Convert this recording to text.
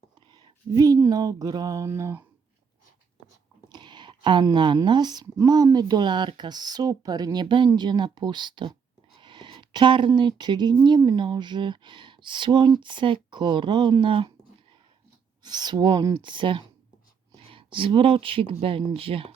Winogrono. Ananas. Mamy dolarka. Super, nie będzie na pusto. Czarny, czyli nie mnoży. Słońce, korona, słońce. Zwrocik będzie.